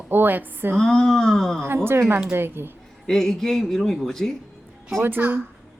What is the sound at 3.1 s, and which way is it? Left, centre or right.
Speech, centre.